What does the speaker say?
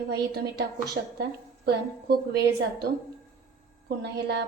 तेव्हाही तुम्ही टाकू शकता, पण खूप वेळ जातो. पुन्हा ह्याला.